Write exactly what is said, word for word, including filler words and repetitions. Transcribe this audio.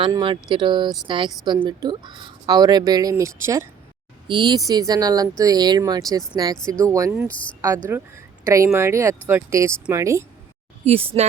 ನಾನು ಮಾಡ್ತಿರೋ ಸ್ನ್ಯಾಕ್ಸ್ ಬಂದುಬಿಟ್ಟು ಅವರೆಬೇಳೆ ಮಿಕ್ಸ್ಚರ್. ಈ ಸೀಸನಲ್ಲಂತೂ ಹೇಳಿ ಮಾಡಿಸಿದ ಸ್ನ್ಯಾಕ್ಸ್ ಇದು. ಒನ್ಸ್ ಆದರೂ ಟ್ರೈ ಮಾಡಿ ಅಥವಾ ಟೇಸ್ಟ್ ಮಾಡಿ. ಈ ಸ್ನ್ಯಾಕ್ಸ್.